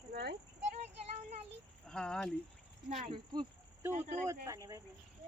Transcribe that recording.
नाही. दरवाजा लावून आली. हा, आली. नाही. तू तू पाणी.